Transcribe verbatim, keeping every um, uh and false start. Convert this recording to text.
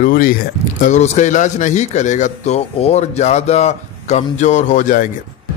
ज़रूरी है। अगर उसका इलाज नहीं करेगा तो और ज़्यादा कमज़ोर हो जाएंगे।